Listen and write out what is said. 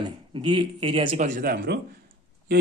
D area चाहिँ कति छ त हाम्रो? यो।